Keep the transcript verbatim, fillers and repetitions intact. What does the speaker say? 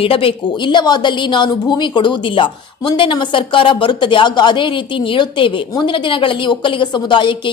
ನೀಡಬೇಕು, ಇಲ್ಲವಾದಲ್ಲಿ ನಾನು ಭೂಮಿ ಕೊಡುವುದಿಲ್ಲ. ಮುಂದೆ ನಮ್ಮ ಸರ್ಕಾರ ಬರುತ್ತದೆ, ಆಗ ಅದೇ ರೀತಿ ನೀಡುತ್ತೇವೆ. ಮುಂದಿನ ದಿನಗಳಲ್ಲಿ ಒಕ್ಕಲಿಗ ಸಮುದಾಯಕ್ಕೆ.